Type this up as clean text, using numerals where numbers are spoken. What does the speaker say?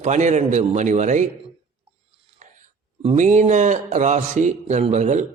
12 மணி வரை. மீன ராசி நண்பர்கள்.